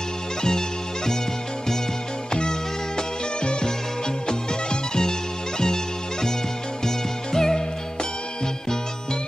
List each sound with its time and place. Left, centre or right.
0.4 s music: centre
4.3 s music: left
7.3 s music: left